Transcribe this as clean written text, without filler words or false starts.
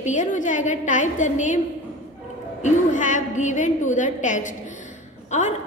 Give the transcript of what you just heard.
Appear हो जाएगा type the name you have given to the text. और।